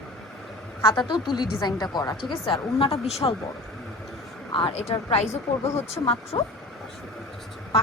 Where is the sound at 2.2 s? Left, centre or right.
Left.